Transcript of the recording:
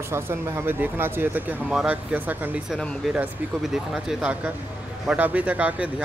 प्रशासन में हमें देखना चाहिए था कि हमारा कैसा कंडीशन है, मुंगेर एसपी को भी देखना चाहिए था आकर, बट अभी तक आके ध्यान।